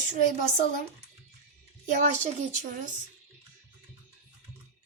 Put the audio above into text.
Şurayı basalım. Yavaşça geçiyoruz.